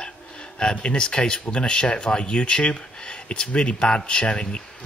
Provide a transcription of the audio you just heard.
In this case, we're going to share it via YouTube. It's really bad sharing.